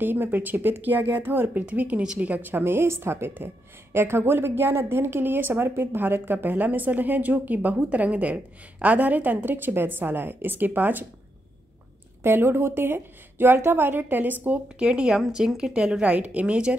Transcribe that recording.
में प्रक्षेपित किया गया था और पृथ्वी की निचली कक्षा में ये स्थापित है। यह खगोल विज्ञान अध्ययन के लिए समर्पित भारत का पहला मिशन है जो कि बहुतरंगदैर्ध्य आधारित अंतरिक्ष वेधशाला है। इसके 5 पेलोड होते हैं जो ultraviolet telescope, cadmium zinc telluride imager,